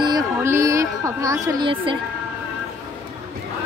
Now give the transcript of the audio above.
হোলী সভা চলি আছে।